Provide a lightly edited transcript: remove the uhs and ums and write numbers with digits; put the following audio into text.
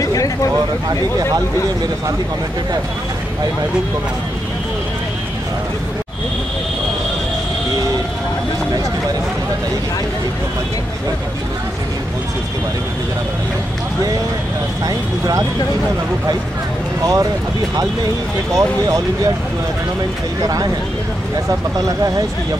और आगे के हाल के लिए मेरे साथी कमेंटेटर भाई महबूब को मैं ये इस मैच के बारे में कुछ बताइए कि एक तो छत्तीसगढ़ की टीम है, दूसरी टीम कौन सी, उसके बारे में हमें ज़रा बताइए। ये साई गुजरात की टीम है महबूब भाई, और अभी हाल में ही एक और ये all India tournament खेल कर आए हैं। ऐसा पता लगा है कि।